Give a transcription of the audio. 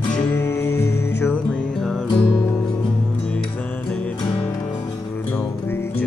She showed me her room, isn't it good Norwegian?